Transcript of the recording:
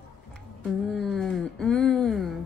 Mmm.